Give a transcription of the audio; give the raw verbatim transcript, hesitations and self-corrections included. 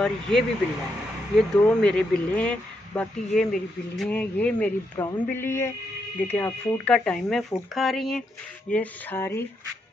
और ये भी बिल्ला है। ये दो मेरे बिल्ले हैं, बाकी ये मेरी बिल्ली हैं। ये मेरी ब्राउन बिल्ली है। देखिए आप, फूड का टाइम है, फूड खा रही हैं ये सारी।